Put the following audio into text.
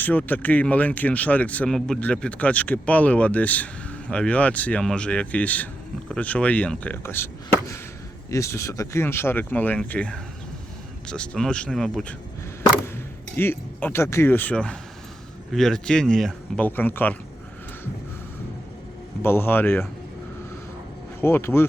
Ось такий маленький іншарик, це, мабуть, для підкачки палива десь. Авіація, може, якийсь. Ну, коротше, воєнка якась. Є ось такий іншарик маленький. Це станочний, мабуть. І отакий ось вертіння, Балканкар. Болгарія. Вход, выход.